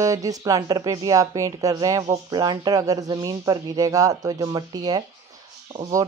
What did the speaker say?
जिस प्लांटर पे भी आप पेंट कर रहे हैं वो प्लांटर अगर ज़मीन पर गिरेगा तो जो मिट्टी है वो।